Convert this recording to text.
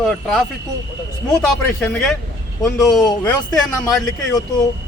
Traffic smooth ಆಪರೇಷನ್ಗೆ ಒಂದು ವ್ಯವಸ್ಥೆಯನ್ನು ಮಾಡಲಿಕ್ಕೆ ಇವತ್ತು.